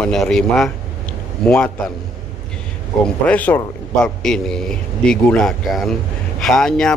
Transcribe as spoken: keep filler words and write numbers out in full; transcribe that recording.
Menerima muatan. Kompresor bulk ini digunakan hanya.